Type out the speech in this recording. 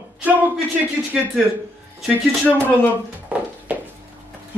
Çabuk bir çekiç getir. Çekiçle vuralım.